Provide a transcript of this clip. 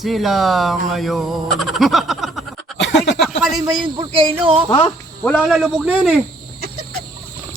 Sila ngayon. Ay, natakpalin mo yung volcano. Ha? Wala na, lubog na yun eh.